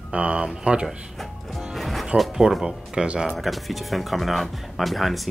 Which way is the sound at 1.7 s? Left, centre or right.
Centre.